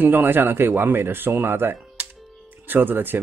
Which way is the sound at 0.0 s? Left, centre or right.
Right.